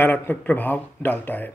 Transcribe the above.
नकारात्मक प्रभाव डालता है।